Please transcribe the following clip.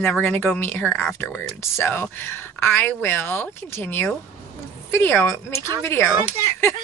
And then we're going to go meet her afterwards. So I will continue making video.